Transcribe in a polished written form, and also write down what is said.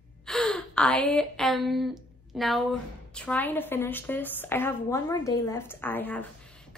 I am now trying to finish this. I have one more day left. I have